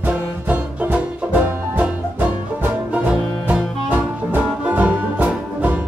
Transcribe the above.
(no speech)